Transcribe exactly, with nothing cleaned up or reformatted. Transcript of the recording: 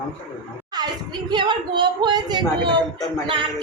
Ice cream খেয়ে আবার গোপ হয়েছে, গোপ। নাকে।